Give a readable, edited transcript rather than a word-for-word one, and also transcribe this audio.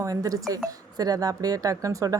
வெந்துருச்சு. சரி அதை அப்படியே டக்குன்னு சொல்லிட்டு.